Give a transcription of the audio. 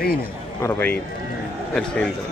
40 2000 درهم.